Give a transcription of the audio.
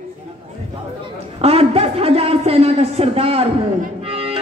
और 10,000 सेना का सरदार हूँ।